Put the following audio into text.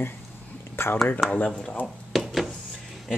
Powdered, all leveled out.